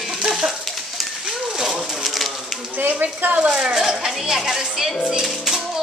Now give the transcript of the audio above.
Your favorite color. Look, honey, I got a Scentsy. Cool.